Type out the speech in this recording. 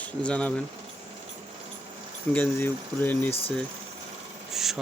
জানাবেন। গেঞ্জি উপরে নিচে।